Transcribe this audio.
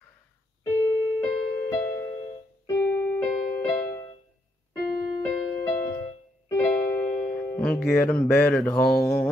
Getting better at home.